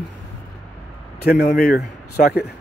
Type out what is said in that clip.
10 millimeter socket.